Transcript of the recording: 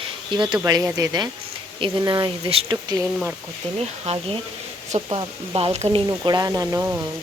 ಇವತ್ತು ಬಳಿಯೋದಿದೆ. ಇದನ್ನು ಇದಿಷ್ಟು ಕ್ಲೀನ್ ಮಾಡ್ಕೊತೀನಿ. ಹಾಗೆ ಸ್ವಲ್ಪ ಬಾಲ್ಕನಿನೂ ಕೂಡ ನಾನು.